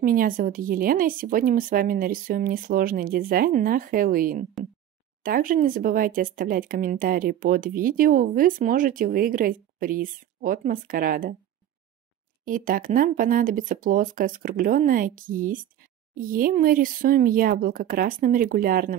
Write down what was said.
Меня зовут Елена, и сегодня мы с вами нарисуем несложный дизайн на Хэллоуин. Также не забывайте оставлять комментарии под видео, вы сможете выиграть приз от Маскарада. Итак, нам понадобится плоская скругленная кисть. Ей мы рисуем яблоко красным регулярным.